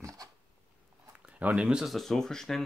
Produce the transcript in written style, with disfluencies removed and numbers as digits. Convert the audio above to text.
Ja, und ihr müsst es das so verstehen.